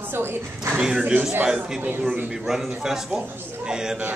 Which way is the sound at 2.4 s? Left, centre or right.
Centre.